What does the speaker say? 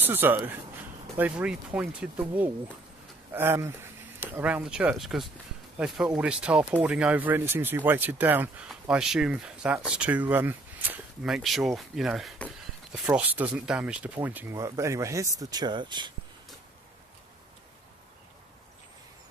As though they've repointed the wall around the church, because they've put all this tarpaulin over it and it seems to be weighted down. I assume that's to make sure, you know, the frost doesn't damage the pointing work. But anyway, here's the church.